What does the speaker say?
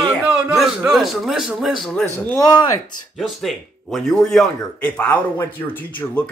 No. Listen. What? Just think, when you were younger, if I would have went to your teacher looking